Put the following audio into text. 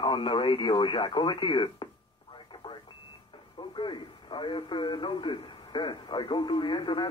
On the radio, Jacques. Over to you. Okay, I have noted. Yeah, I go to the internet.